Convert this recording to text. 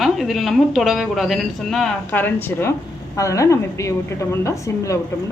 இதில் நம்ம தொடவே கூடாது, என்னென்னு சொன்னால் கரைஞ்சிரும். அதனால் நம்ம இப்படியே விட்டுட்டோம்னா, சிம்மில் விட்டோம்னா.